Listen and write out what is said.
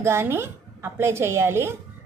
కానీ అప్లై చేయాలి.